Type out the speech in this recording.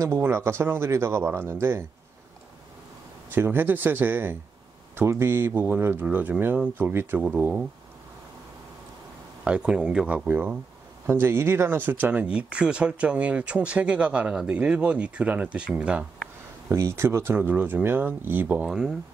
부분을 아까 설명드리다가 말았는데, 지금 헤드셋에 돌비 부분을 눌러주면 돌비 쪽으로 아이콘이 옮겨가고요. 현재 1이라는 숫자는 EQ 설정일 총 3개가 가능한데 1번 EQ라는 뜻입니다. 여기 EQ 버튼을 눌러주면 2번,